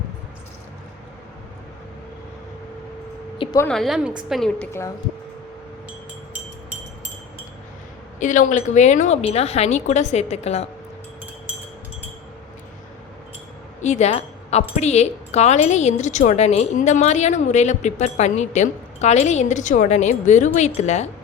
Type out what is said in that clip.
இப்போது நல்லா மிக்ஸ் பண்ணி விட்டுக்கலாம். இதில் உங்களுக்கு வேணும் அப்படின்னா ஹனி கூட சேர்த்துக்கலாம். இதை அப்படியே காலையில் எந்திரிச்ச உடனே இந்த மாதிரியான முறையில் ப்ரிப்பேர் பண்ணிவிட்டு காலையில் எந்திரிச்ச உடனே வெறும் வயிற்றுல.